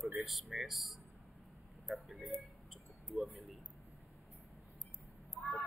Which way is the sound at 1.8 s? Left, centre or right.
Centre.